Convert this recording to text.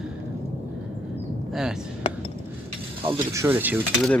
Evet. Kaldırıp şöyle çevirtirebiliriz.